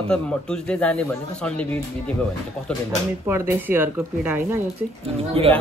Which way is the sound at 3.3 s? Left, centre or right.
Centre.